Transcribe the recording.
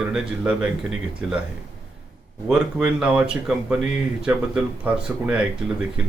निर्णय जिल्हा बँकेने घेतलेला आहे. वर्कवेल नावाची कंपनी, हिच्याबद्दल फारसं कोणी ऐकलेलं देखील.